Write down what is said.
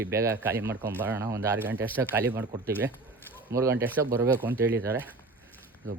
ಬೇಗ ಖಾಲಿ ಮಾಡ್ಕೊಂಡು ಬರೋಣ. ಒಂದು 6 ಗಂಟೆ ಅಷ್ಟೇ ಖಾಲಿ ಮಾಡಿಕೊಡ್ತೀವಿ. 3 ಗಂಟೆ ಅಷ್ಟೇ ಬರಬೇಕು ಅಂತ ಹೇಳಿದ್ದಾರೆ. ಇದು.